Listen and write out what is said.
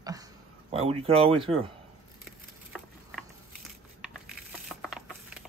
Why would you cut all the way through?